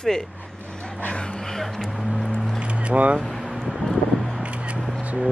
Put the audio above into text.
It. 1, 2.